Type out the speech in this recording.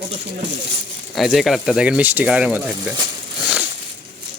কত সুন্দর। এই যে কালারটা দেখেন, মিষ্টি কালারের মধ্যে থাকবে।